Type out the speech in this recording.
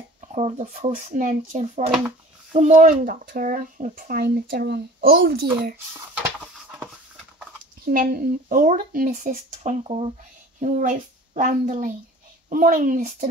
Called the postman cheerfully. "Good morning, Doctor," replied Mr. Wang. "Oh dear." He met old Mrs. Twinkle, who lived down the lane. "Good morning, Mr.